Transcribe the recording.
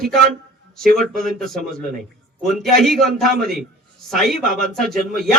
ठिकाण शेवटपर्यंत समजलं नाही. कोणत्याही ग्रंथामध्ये साईबाबांचा जन्म या.